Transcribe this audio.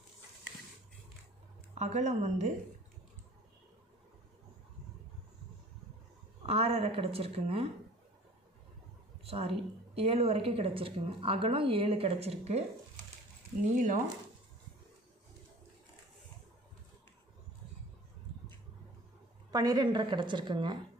அகலம் வந்து 6.5 கிடச்சிருக்குங்க. சாரி, 7 வரைக்கும் கிடச்சிருக்குங்க. அகலம் 7 கிடச்சிருக்கு. நீளம் 12.5 கிடச்சிருக்குங்க.